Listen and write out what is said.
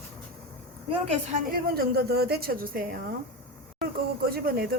이렇게 해서 한 1분 정도 더 데쳐주세요. 불 끄고 끄집어내도록.